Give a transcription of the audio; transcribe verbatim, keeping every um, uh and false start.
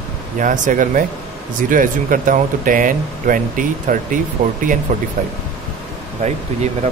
यहाँ से अगर मैं ज़ीरो एज्यूम करता हूँ तो ten, twenty, thirty, forty and forty five, right. तो ये मेरा।